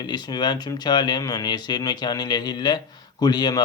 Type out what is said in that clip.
ismi ve entüm ta'lemun. Yeselûneke anil ehille kul hiye.